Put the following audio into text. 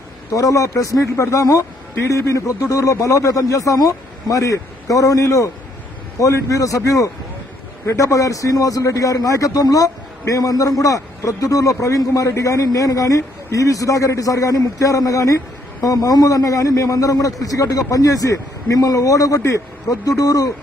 త్వరలో ప్రెస్ మీట్లు పెడతాము. టీడీపీని ప్రొద్దుటూరులో బలోపేతం చేస్తాము. మరి గౌరవనీయులు పోలిట్ బ్యూరో సభ్యులు రెడ్డప్ప గారి శ్రీనివాసులు రెడ్డి గారి నాయకత్వంలో మేమందరం కూడా ప్రొద్దుటూరులో ప్రవీణ్ కుమార్ రెడ్డి గాని, నేను గాని, ఈవి సుధాకర్ రెడ్డి సార్ గాని, ముక్త్యార్ అన్న గాని, మహమ్మద్ అన్న గాని మేమందరం కూడా కలిసికట్టుగా పనిచేసి మిమ్మల్ని ఓడగొట్టి ప్రొద్దుటూరు.